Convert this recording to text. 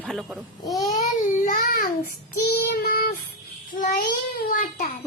ভালো করো। A long stream of flowing water.